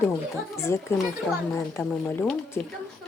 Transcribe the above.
Повідомте, з якими фрагментами малюнків.